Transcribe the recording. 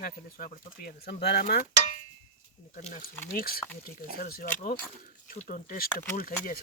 નાખી દઈશું આપણે પપૈયાના સંભારામાં અને કરી નાખશું મિક્સ, જેથી કરીને સરસ એવો આપણો છૂટો ટેસ્ટ ફૂલ થઈ જાય.